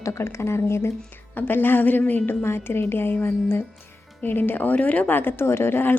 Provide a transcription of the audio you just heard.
ഒക്കെ എടുക്കാൻ ഇറങ്ങിയത്. അപ്പോൾ എല്ലാവരും വീണ്ടും മാറ്റി റെഡിയായി വന്ന് വീടിന്റെ ഓരോരോ ഭാഗത്തും ഓരോരോ.